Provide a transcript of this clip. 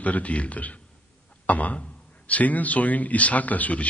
Değildir. Ama senin soyun İshak'la sürecek.